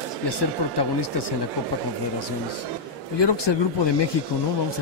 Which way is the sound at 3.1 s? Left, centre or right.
Left.